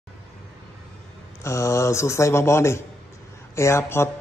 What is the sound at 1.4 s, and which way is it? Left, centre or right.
A man's voice, left.